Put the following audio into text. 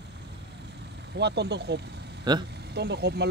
เพราะว่าต้นตะขบ ฮะ ต้นตะขบมัน